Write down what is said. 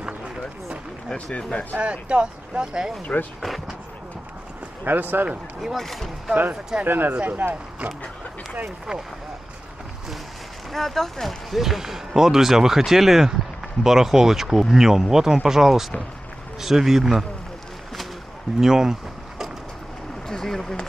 That's his best. Doth, eh? Trish? He wants to go for 10, I said no. He's saying 4. No, doth. Вот, друзья, вы хотели барахолочку днем? Вот вам, пожалуйста. Все видно. Днем.